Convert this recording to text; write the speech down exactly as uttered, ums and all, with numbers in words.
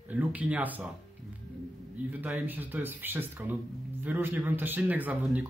Luquinhasa. I wydaje mi się, że to jest wszystko. No, wyróżniłbym też innych zawodników.